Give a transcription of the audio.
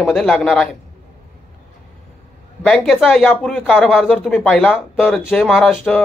लागणार आहे. बँकेचा यापूर्वी कारभार जर तुम्ही पाहिला तर जय महाराष्ट्र.